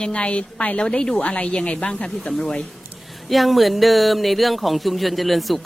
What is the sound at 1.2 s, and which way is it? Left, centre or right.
Speech, left.